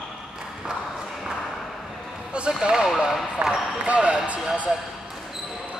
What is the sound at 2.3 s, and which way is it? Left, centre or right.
Basketball bounce, right.